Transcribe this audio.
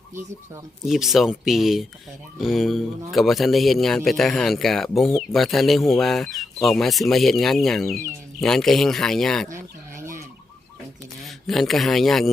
22 ปี 22 ปี ก็ไปทหารอยู่เนาะ ก็บ่ทันได้เฮ็ดงาน ไปทหารก็บ่ทันได้ฮู้ว่าออกมาสิมาเฮ็ดงานหยัง แม่น งานก็แฮ่งหายาก งานก็หายากจั่งซี้นะ งานก็หายาก